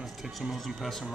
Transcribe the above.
Take some of those and pass them.